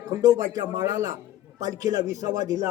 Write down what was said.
खंडोबाच्या माळाला पालखीला विसावा दिला.